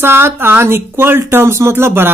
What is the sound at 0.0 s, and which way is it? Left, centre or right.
Speech, right.